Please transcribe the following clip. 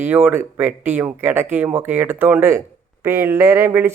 തീയോട് പെട്ടിയും കിടക്കയും ഒക്കെ എടുത്തോണ്ട് പിള്ളേരെയും വിളിച്ച്.